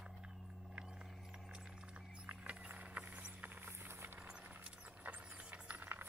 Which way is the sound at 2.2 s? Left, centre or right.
Right.